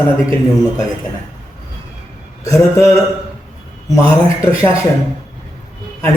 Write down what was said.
देखील निवडणुका घेतल्या नाही. खरं तर महाराष्ट्र शासन आणि